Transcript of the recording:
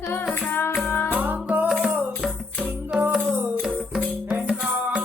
ઘણા. માંગો ટીંગો.